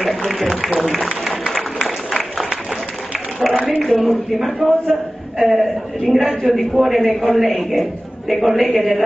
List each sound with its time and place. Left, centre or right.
0.2 s a man's voice: centre
1.5 s a sound: centre
3.5 s speech: centre
3.8 s a man's voice: centre